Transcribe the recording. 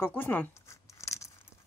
Вкусно?